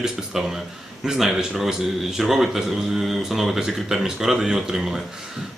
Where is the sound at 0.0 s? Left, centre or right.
Centre.